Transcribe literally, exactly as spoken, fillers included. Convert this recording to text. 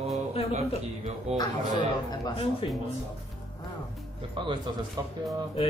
È una puntata. L'archivio, ombre. Ah, solo, e basta. È un film. Ah. Che fa questo se scoppia? Eh,